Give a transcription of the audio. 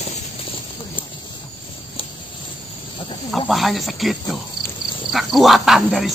Apa hanya segitu kekuatan dari